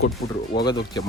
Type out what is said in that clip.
ಕೊಟ್ಬಿಟ್ರು, ಹೋಗೋದು ಹೋಗ್ತೀಯ.